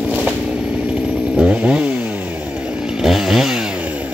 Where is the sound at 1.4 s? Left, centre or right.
Centre.